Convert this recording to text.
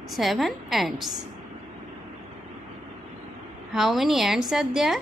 7 ants. How many ants are there?